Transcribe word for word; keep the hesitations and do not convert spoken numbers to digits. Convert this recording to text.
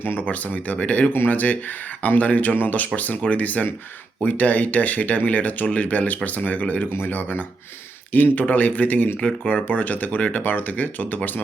পনেরো পার্সেন্ট হইতে হবে। এটা এরকম না যে আমদানির জন্য দশ পার্সেন্ট করে দিয়েছেন, ওইটা এইটা সেটা মিলে এটা চল্লিশ বিয়াল্লিশ পার্সেন্ট হয়ে গেলো, এরকম হইলে হবে না। In total everything include করার পরে যাতে করে এটা বারো থেকে চোদ্দো পার্সেন্ট।